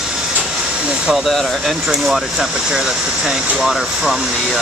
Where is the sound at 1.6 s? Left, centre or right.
Centre.